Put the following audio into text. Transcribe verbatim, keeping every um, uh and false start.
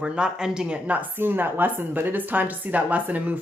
Not ending it, not seeing that lesson, but it is time to see that lesson and move